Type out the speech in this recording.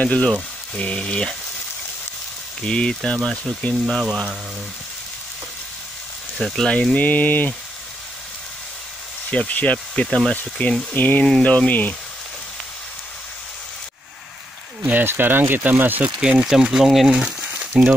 Dulu. Iya. Kita masukin bawang. Setelah ini siap-siap kita masukin Indomie. Ya, sekarang kita masukin, cemplungin Indomie.